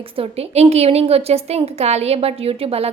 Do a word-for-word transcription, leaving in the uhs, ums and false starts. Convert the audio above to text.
తోటి. ఇంక ఈవినింగ్ వచ్చేస్తే ఇంక ఖాళీయే. బట్ యూట్యూబ్ అలా.